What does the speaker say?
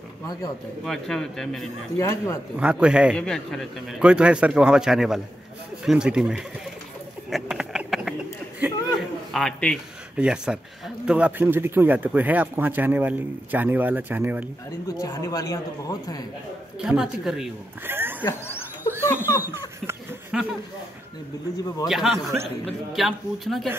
वहाँ क्या होता है? वो अच्छा रहता है मेरे लिए। तो यहाँ क्यों आते हो? वहाँ कोई है? ये भी अच्छा रहता है मेरे लिए। कोई तो है सर को वहाँ चाहने वाला फिल्म सिटी में। हाँ ठीक। यस सर, तो आप फिल्म सिटी क्यों जाते हो? कोई है आपको वहाँ चाहने वाली, चाहने वाला, चाहने वाली? अरे इनको चाहने वालियाँ तो बहुत हैं। क्या बातें कर रही हो? नहीं, बिल्लू जी पे बहुत क्या मतलब क्या पूछना क्या?